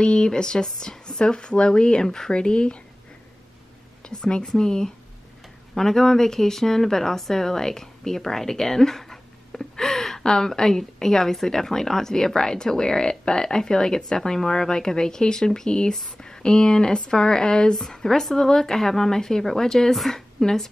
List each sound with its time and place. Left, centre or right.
0.0 s speech: left
4.0 s a woman's voice: left